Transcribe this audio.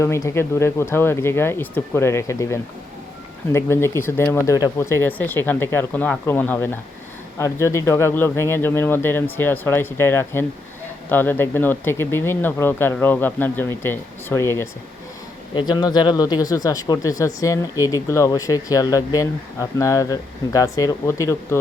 জমি থেকে দূরে কোথাও এক জায়গায় স্তূপ করে রেখে দিবেন। দেখবেন যে কিছুদিনের মধ্যে ওটা পচে গেছে, সেখান থেকে আর কোনো আক্রমণ হবে না। আর যদি ডগাগুলো ভেঙে জমির মধ্যে এরকম ছড়াই ছিটাই রাখেন, তাহলে দেখবেন ওর থেকে বিভিন্ন প্রকার রোগ আপনার জমিতে ছড়িয়ে গেছে। এজন্য যারা লতিকচু চাষ করতে চাচ্ছেন এই দিকগুলো অবশ্যই খেয়াল রাখবেন। আপনার গাছের অতিরিক্ত।